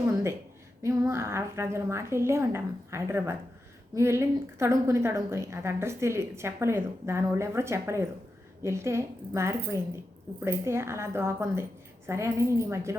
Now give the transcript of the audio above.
ఉంది. మేము ప్రజల మాటలు వెళ్ళామండి హైదరాబాద్. మేము వెళ్ళి తడుముకుని తడుముకుని అది అడ్రస్ చెప్పలేదు, దాని వాళ్ళు ఎవరో చెప్పలేదు. వెళ్తే మారిపోయింది. ఇప్పుడైతే అలా దోకుంది. సరే అని నేను ఈ మధ్యలో.